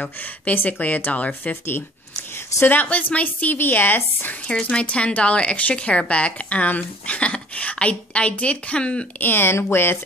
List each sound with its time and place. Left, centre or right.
0.2 s speech: left
2.7 s speech: left
3.5 s a woman's voice: left
4.5 s speech: left
9.2 s speech: left